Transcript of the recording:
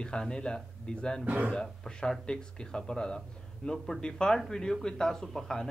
خانې له design view له په short text کې خبره ده. نو په default value کې تاسو په خانه.